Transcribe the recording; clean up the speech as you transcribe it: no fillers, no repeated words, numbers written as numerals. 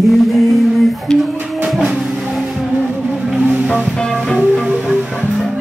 You gave me fever.